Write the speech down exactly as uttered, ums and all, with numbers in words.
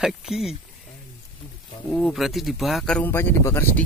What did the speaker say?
Lagi. Uh, berarti dibakar umpannya, dibakar sedikit.